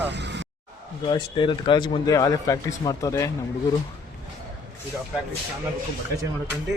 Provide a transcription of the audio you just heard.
Guys, direct college ಮುಂದೆ ಆಲೇ practice ಮಾಡ್ತಾರೆ ನಮ್ಮ ಹುಡುಗರು. ಈಗ ಪ್ರಾಕ್ಟೀಸ್ ಮಾಡಬೇಕು, ಬಟ್ಟೆ ಚೇಂಜ್ ಮಾಡ್ಕೊಂಡು.